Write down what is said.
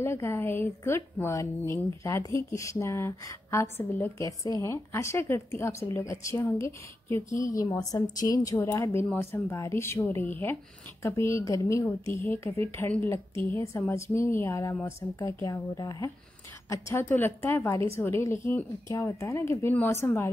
Hello guys, good morning, Radhe Krishna. आप सभी लोग कैसे हैं? आशा करती हूँ आप सभी लोग अच्छे होंगे, क्योंकि ये मौसम चेंज हो रहा है, बिन मौसम बारिश हो रही है, कभी गर्मी होती है, कभी ठंड लगती है, समझ में नहीं आ रहा मौसम का क्या हो रहा है। अच्छा तो लगता है बारिश हो रही है, लेकिन क्या होता है ना कि बिन मौसम बारिश।